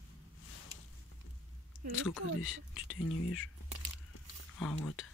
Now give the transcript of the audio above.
Сколько здесь? Что-то я не вижу. А, вот.